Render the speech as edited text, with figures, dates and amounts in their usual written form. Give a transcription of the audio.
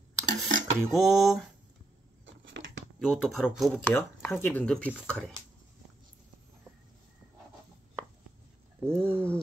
그리고 이것도 바로 부어볼게요. 한 끼 든든 비프 카레. 오.